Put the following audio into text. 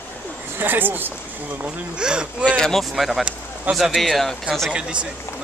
On va manger nous. Ouais. Et moi, weiter, weiter. Vous avez 15 ans. Quel lycée?